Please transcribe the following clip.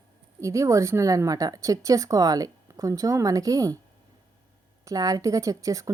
ఇది ఒరిజినల్ అనమాట. చెక్ చేసుకోవాలి కొంచెం మనకి క్లారిటీగా చెక్ చేసుకుంటే.